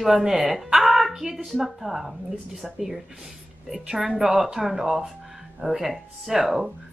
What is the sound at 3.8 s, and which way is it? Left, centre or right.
Speech, centre.